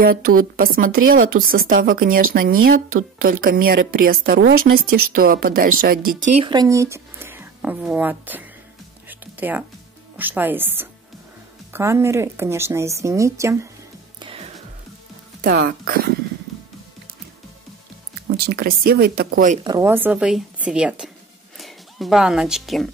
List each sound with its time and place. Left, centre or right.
0.0 s a woman's voice: right; by 8.5 s centre
9.1 s music: centre
10.1 s speech: centre
14.2 s music: centre
15.4 s a woman's voice: right
18.3 s speech: right
19.6 s speech: centre